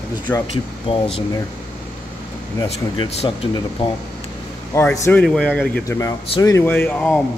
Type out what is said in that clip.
I just dropped two balls in there, and that's going to get sucked into the pump. All right, so anyway, I got to get them out. So anyway,